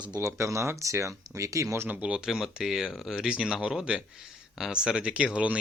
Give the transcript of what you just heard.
Була певна акція, в якій можна було отримати різні нагороди, серед яких головний.